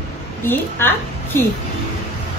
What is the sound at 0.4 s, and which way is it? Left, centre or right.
A woman's voice, centre.